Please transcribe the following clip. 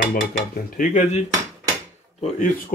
शामिल करते हैं, ठीक है जी। तो इसको।